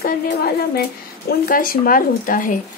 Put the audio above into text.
करने वालों में उनका शुमार होता है।